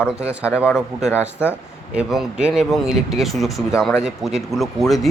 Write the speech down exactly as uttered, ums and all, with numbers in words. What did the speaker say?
বারো থেকে সাড়ে বারো ফুটের রাস্তা এবং ড্রেন এবং ইলেকট্রিকের সুযোগ সুবিধা। আমরা যে প্রজেক্টগুলো করে দিই।